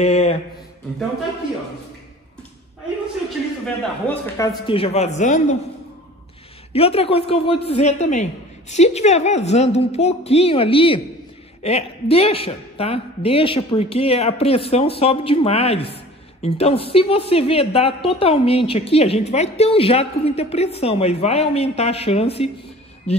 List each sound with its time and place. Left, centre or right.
0.0 s mantra: centre
3.6 s a man's voice: centre
4.6 s a woman's voice: centre
6.7 s a woman's voice: centre